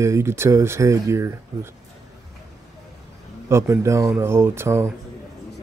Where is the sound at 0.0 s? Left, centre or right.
Centre.